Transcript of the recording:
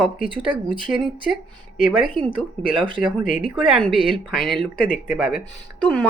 সব কিছুটা গুছিয়ে নিচ্ছে। এবারে কিন্তু ব্লাউজটা যখন রেডি করে আনবে, এর ফাইনাল লুকটা দেখতে পাবে। তো।